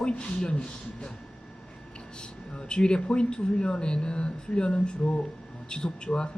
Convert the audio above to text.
포인트 훈련이었습니다. 주일의 포인트 훈련은 주로 지속주와.